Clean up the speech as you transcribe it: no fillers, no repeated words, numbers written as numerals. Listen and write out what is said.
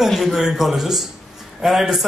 Engineering colleges, and I decided.